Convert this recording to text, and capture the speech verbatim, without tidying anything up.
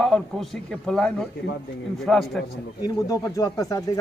और कोसी के पलायन और इंफ्रास्ट्रक्चर। इन मुद्दों पर जो आपका साथ देगा।